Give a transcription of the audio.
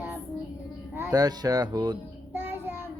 তাশাহুদ।